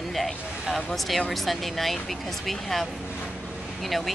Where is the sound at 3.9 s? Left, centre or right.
Centre.